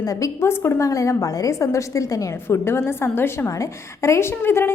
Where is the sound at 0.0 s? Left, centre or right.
Left.